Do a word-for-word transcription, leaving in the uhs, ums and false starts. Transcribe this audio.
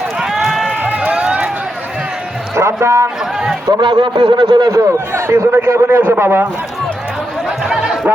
সাবধান, তোমরা এখন পিছনে চলে এসো, পিছনে কে নিয়ে এসো বাবা।